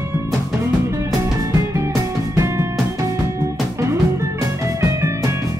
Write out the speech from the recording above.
(no speech)